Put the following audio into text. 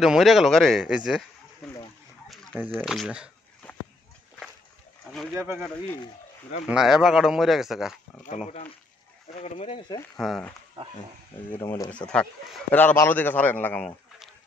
মরে গেল গারে, এই যে এই যে এই যে না, এবাকাডো মরে গেছে গা কোনো। হ্যাঁ, এই যে এটা মরে গেছে, থাক, এটা আর ভালো দিকে ছাড়েন লাগামো।